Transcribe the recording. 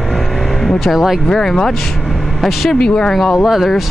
which I like very much. I should be wearing all leathers.